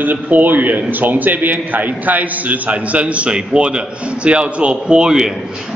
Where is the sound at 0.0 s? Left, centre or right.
Right.